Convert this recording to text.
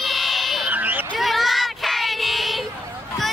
Good luck, Katie!